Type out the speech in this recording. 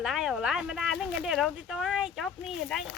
ไลน์เอาไลน์มาได้นึงกันเดี๋ยวเราติดต่อให้จบนี่ได้